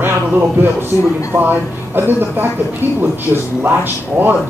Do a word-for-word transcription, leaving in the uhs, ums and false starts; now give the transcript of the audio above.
Around a little bit, we'll see what we can find. And then the fact that people have just latched on.